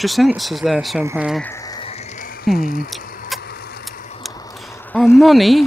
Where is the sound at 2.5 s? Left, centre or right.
Centre.